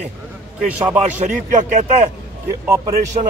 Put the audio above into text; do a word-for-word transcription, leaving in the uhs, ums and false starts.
कि शहबाज शरीफ क्या कहता है कि ऑपरेशन।